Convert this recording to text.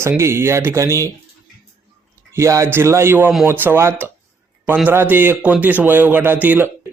प्रसंगी या ठिकाणी या जिल्हा युवा महोत्सवात 15 ते 29 वयोगटातील.